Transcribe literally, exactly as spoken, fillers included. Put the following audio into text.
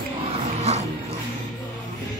(no speech)